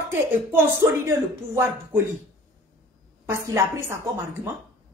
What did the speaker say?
Et consolider le pouvoir du Koli. Parce qu'il a pris ça comme argument.